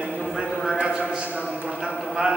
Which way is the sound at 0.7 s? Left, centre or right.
Right.